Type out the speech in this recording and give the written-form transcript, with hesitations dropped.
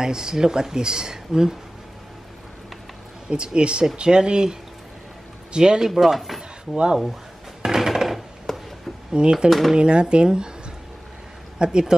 Guys, look at this. It is a jelly broth. Wow. Initin uli natin. At ito.